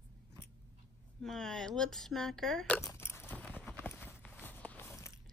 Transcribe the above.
My lip smacker.